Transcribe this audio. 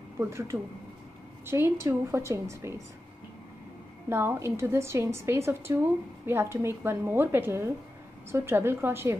Pull through 2, chain 2 for chain space. Now into this chain space of 2 we have to make one more petal, so treble crochet.